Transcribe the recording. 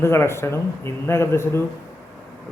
കളക്ഷനും ഇന്ന് ഏകദേശം ഒരു